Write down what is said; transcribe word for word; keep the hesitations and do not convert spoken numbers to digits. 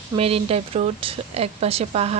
Marine drive road, এক পাশে পাহাড়।